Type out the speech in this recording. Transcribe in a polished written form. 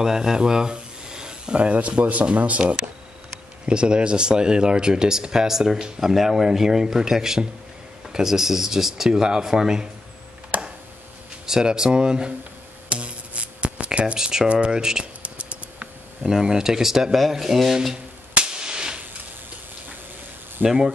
That well. Alright, let's blow something else up. Okay, so there's a slightly larger disc capacitor. I'm now wearing hearing protection because this is just too loud for me. Setup's on, cap's charged, and now I'm going to take a step back and no more.